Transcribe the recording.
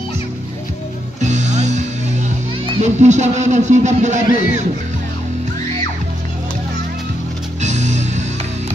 Mintis siya ngayon ng Sidap Gladius.